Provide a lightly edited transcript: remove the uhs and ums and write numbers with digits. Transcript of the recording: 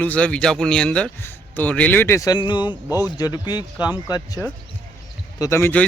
છે વિજાપુરની અંદર. તો રેલવે સ્ટેશનનું બહુ ઝડપી કામકાજ છે, તો તમે જોઈ.